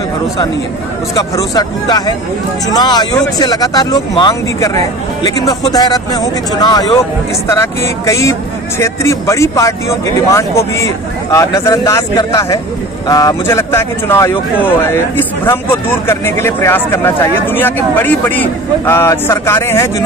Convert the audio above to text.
भरोसा नहीं है, उसका भरोसा टूटा है। चुनाव आयोग से लगातार लोग मांग भी कर रहे हैं, लेकिन मैं खुद हैरत में हूं कि चुनाव आयोग इस तरह की कई क्षेत्रीय बड़ी पार्टियों की डिमांड को भी नजरअंदाज करता है। मुझे लगता है कि चुनाव आयोग को इस भ्रम को दूर करने के लिए प्रयास करना चाहिए। दुनिया की बड़ी बड़ी सरकारें हैं जिन्होंने।